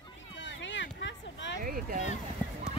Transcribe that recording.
Sam, hustle, bud. There you go.